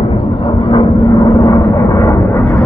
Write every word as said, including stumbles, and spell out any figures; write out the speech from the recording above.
(no speech)